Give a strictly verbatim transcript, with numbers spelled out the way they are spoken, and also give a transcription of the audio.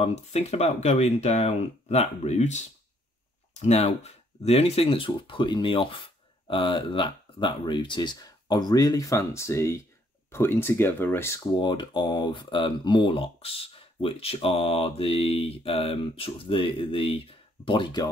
I'm thinking about going down that route. Now, the only thing that's sort of putting me off uh, that, that route is I really fancy putting together a squad of um, Mawlocs, which are the um, sort of the, the bodyguard.